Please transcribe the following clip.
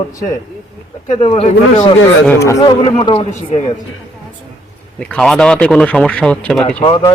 হচ্ছে, খেতে বসে, খেতে বসে। ওগুলো মোটামুটি শিখে গেছে। খাওয়া দাওয়াতে কোনো সমস্যা হচ্ছে বা কিছু? খাওয়া দাওয়া।